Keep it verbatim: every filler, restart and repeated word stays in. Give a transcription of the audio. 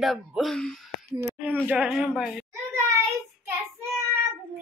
हम जा रहे हैं बाहर। गाइस, कैसे हैं आप?